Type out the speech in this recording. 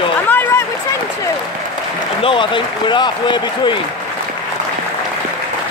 Am I right with 10-2? No, I think we're halfway between.